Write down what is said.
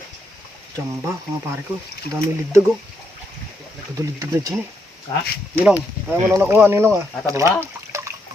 Tsamba, mga pare ko. Ang dami lidag oh. Kadulidog na dyan eh. Ha? Ninong, kaya mo na nakuha, Ninong ah. Ata ba?